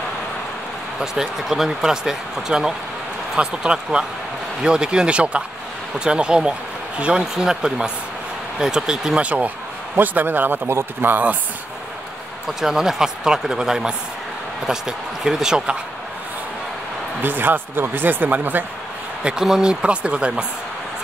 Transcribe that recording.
果たしてエコノミープラスでこちらのファストトラックは利用できるんでしょうか。こちらの方も非常に気になっております。ちょっと行ってみましょう。もしダメならまた戻ってきます。こちらのね、ファストトラックでございます。果たして行けるでしょうか。ビジファーストでもビジネスでもありません。エコノミープラスでございます。